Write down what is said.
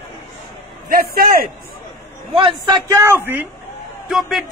The said Mwansa Kelvin to be